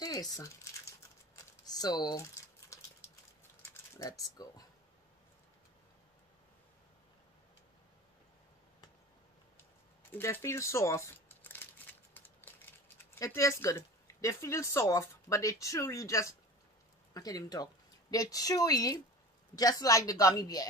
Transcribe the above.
Taste. So let's go. They feel soft. It tastes good. They feel soft, but they chewy just, I can't even talk. They're chewy just like the gummy bear.